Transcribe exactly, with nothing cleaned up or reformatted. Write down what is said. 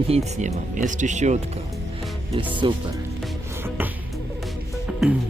Nic nie mam, jest czyściutko. Jest super.